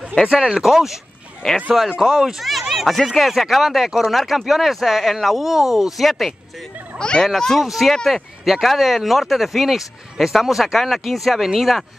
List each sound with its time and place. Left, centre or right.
0.3 s speech: centre
7.0 s speech: centre
7.6 s speech: centre